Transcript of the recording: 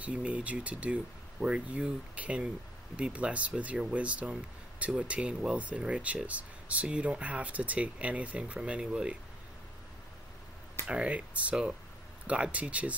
He made you to do, where you can be blessed with your wisdom to attain wealth and riches. So you don't have to take anything from anybody. All right, so God teaches.